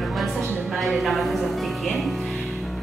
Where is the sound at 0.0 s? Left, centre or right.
Centre.